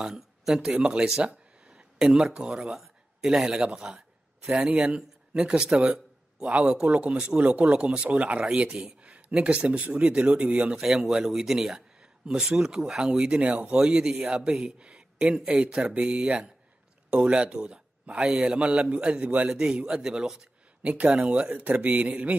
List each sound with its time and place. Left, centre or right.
0.0 s speech: centre
0.7 s speech: centre
6.4 s a man's voice: right
8.5 s speech: centre
8.7 s a man's voice: right
11.1 s speech: centre
13.3 s a man's voice: right
13.7 s a man's voice: centre
19.5 s speech: centre
20.8 s a man's voice: right